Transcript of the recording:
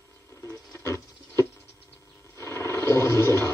现场。